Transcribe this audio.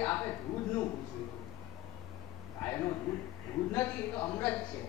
આપણે દૂધનું પૂછ્યું હતું. ગાયનું દૂધ દૂધ નથી, એ તો અમૃત છે.